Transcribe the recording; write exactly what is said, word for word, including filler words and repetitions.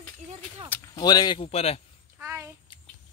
इधर दिखाओ। और एक, एक ऊपर है। हाय।